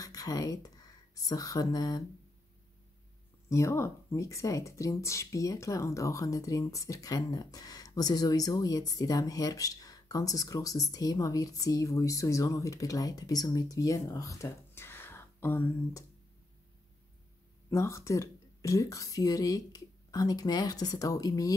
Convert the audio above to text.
Sich können, ja, wie gesagt, drin zu spiegeln und auch drin zu erkennen. Was ja sowieso jetzt in diesem Herbst ganz ein grosses Thema wird sein, wo uns sowieso noch wird begleiten bis und mit Weihnachten. Und nach der Rückführung habe ich gemerkt, dass es auch in mir